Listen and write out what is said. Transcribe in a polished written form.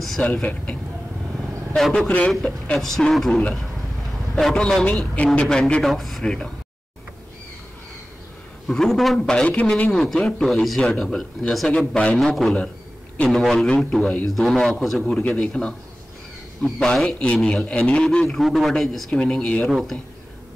Self acting. Autocrat absolute ruler. Autonomy independent of freedom. Root word bi के meaning होते हैं twice या double, जैसा कि binocular involving two eyes, दोनों आंखों से घूर के देखना। Bye annual, annual भी एक रूट वर्ड है जिसके मीनिंग एयर होते हैं।